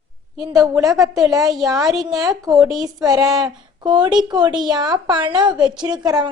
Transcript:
இந்த உலகத்துல யாருங்க கோடீஸ்வரன்? கோடி கோடியா பணம் வச்சிருக்கிறவங்க.